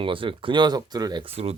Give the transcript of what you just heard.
것을 그 녀석들을 x로.